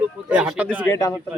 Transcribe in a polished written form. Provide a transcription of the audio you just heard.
এই হাতটা দিছি, গেট।